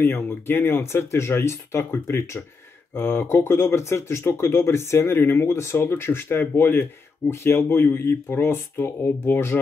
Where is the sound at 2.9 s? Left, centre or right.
Left.